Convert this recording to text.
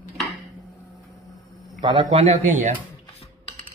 把它关掉电源。